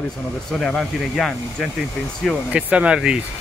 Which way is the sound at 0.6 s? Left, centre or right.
Centre.